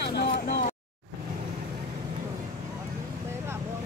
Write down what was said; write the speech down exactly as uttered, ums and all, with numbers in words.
No, no.